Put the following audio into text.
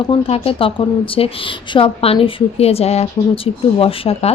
যখন থাকে তখন হচ্ছে সব পানি শুকিয়ে যায়। এখন হচ্ছে একটু বর্ষাকাল।